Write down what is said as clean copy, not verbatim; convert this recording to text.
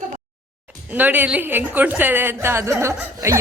ನೋಡಿ ಇಲ್ಲಿ ಹೆಂಗ್ ಕುಣ್ತಾ ಇದೆ ಅಂತ ಅದನ್ನು. ಅಯ್ಯೋ.